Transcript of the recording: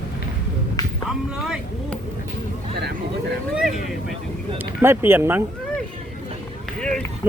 ทำเลยกู สนามหมูก็สนาม ไม่เปลี่ยนมั้ง